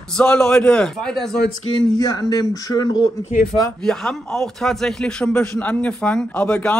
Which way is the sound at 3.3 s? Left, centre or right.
Left.